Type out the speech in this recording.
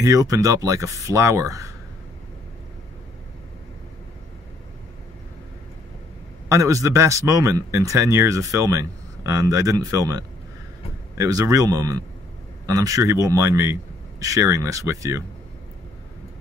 He opened up like a flower. And it was the best moment in 10 years of filming, and I didn't film it. It was a real moment, and I'm sure he won't mind me sharing this with you.